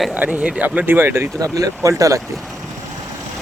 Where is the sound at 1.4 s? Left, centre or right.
Right.